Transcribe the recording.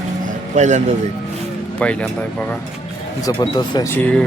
पहिल्यांदाच आहे. पहिल्यांदा आहे बघा, जबरदस्त अशी.